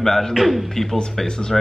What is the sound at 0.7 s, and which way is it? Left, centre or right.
Speech, centre.